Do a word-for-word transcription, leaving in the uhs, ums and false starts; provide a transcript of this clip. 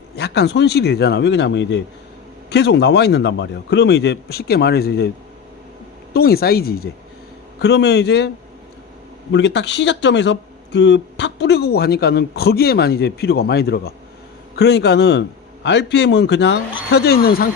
약간 손실이 되잖아. 왜 그러냐면 이제 계속 나와 있는단 말이야. 그러면 이제 쉽게 말해서 이제 똥이 쌓이지 이제. 그러면 이제 뭐 이렇게 딱 시작점에서 그 팍 뿌리고 가니까는 거기에만 이제 비료가 많이 들어가. 그러니까는 알피엠은 그냥 켜져 있는 상태.